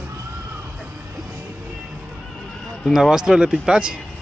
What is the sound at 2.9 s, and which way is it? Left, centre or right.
Speech, centre.